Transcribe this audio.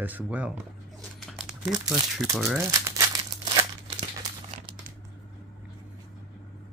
As well. Okay, first triple rare.